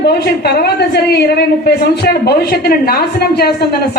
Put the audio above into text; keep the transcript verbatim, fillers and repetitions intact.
భవిష్యత్తు తర్వాత జరిగే ఇరవై ముప్పై సంవత్సరాల భవిష్యత్తుని నాశనం చేస్తుందన్న.